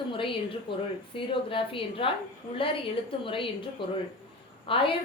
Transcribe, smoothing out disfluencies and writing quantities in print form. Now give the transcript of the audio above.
முறை என்று பொருள். சீரோகிராஃபி என்றால் உலர் எழுத்து முறை என்று பொருள்.